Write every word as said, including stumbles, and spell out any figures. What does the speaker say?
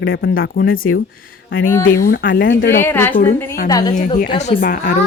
आपण दाखवूनच येऊ. आणि देऊन आल्यानंतर डॉक्टरकडून आम्ही ही अशी बा आरो.